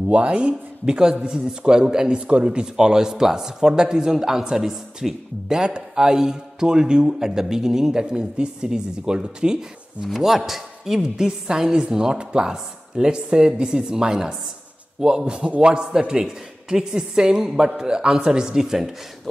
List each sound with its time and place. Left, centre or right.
0.1 s a man's voice: right
10.0 s a man's voice: centre